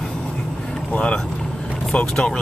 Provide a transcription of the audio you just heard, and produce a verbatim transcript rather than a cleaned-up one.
A lot of folks don't really.